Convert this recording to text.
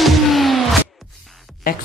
Next.